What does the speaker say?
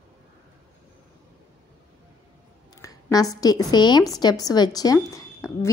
நான் same steps வச்சு.